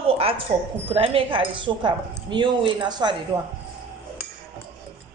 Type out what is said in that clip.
Go at fɔ kuk, na in mek a de sok am. Mi yon we, na so a de du am.